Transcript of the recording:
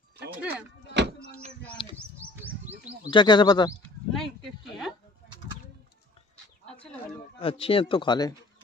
अच्छे हैं। क्या कैसे पता? नहीं, टेस्टी है, अच्छे लग रहे हैं। अच्छी है तो खा ले।